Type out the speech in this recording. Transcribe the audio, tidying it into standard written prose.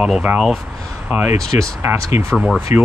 Valve. It's just asking for more fuel.